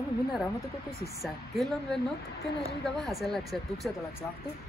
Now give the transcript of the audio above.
Minna raamatukogu sisse. Kell on veel natukene liiga vähe selleks, et uksed oleks lahti.